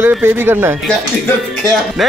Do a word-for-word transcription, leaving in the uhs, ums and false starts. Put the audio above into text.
पे भी करना है।